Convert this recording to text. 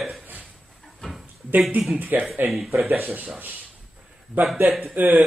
They didn't have any predecessors, but that